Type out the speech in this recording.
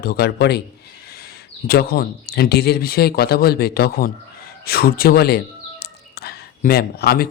ঢোকার পরেই যখন ডিলের বিষয়ে কথা বলবে তখন সূর্য বলে, ম্যাম আমি।